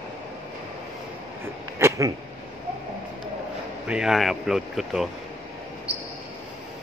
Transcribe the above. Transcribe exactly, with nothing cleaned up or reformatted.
May i-upload ko to.